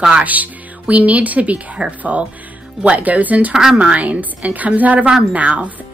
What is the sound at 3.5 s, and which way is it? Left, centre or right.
Speech, centre.